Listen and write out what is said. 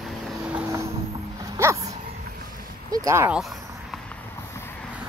Yes. Good girl.